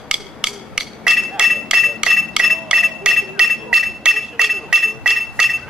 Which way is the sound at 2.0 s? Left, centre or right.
Right.